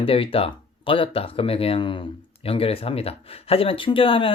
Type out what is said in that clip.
안 되어 있다, 꺼졌다 그러면 그냥 연결해서 합니다. 하지만 충전하면.